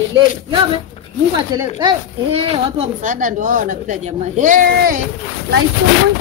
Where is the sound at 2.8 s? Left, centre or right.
Right.